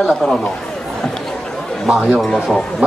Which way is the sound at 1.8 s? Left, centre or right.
Centre.